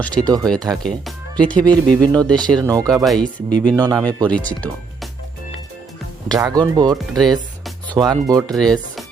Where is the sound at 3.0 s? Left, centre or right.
Centre.